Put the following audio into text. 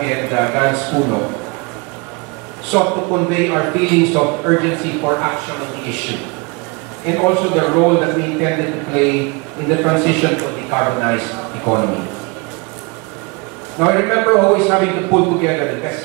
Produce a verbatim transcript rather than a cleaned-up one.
And uh, Gans Puno sought to convey our feelings of urgency for action on the issue and also the role that we intended to play in the transition to a decarbonized economy. Now, I remember always having to pull together the best.